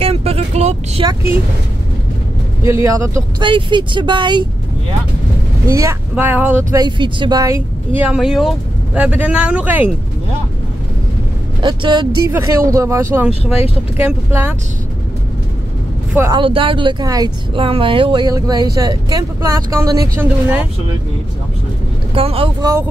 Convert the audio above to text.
Camper geklopt, Jackie. Jullie hadden toch twee fietsen bij? Ja. Ja, wij hadden twee fietsen bij. Ja, maar joh, we hebben er nou nog één. Ja. Het dievengilde was langs geweest op de camperplaats. Voor alle duidelijkheid, laten we heel eerlijk wezen. Camperplaats kan er niks aan doen, hè? Absoluut niet, absoluut niet. Kan overal.